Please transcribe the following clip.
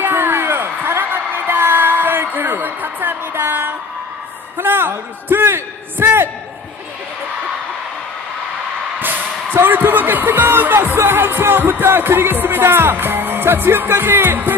Korea. 사랑합니다. Thank you. 여러분 감사합니다. 하나, 둘, 셋. 자, 우리 두 분께 뜨거운 박수와 함성 부탁드리겠습니다. 자, 지금까지.